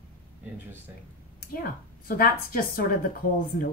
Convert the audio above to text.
Interesting. Yeah. So that's just sort of the Coles Notes.